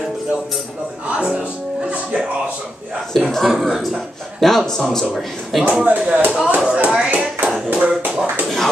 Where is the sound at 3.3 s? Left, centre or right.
Centre.